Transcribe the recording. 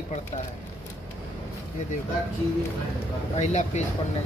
पड़ता है। ये देखो पहला पेज पढ़ने।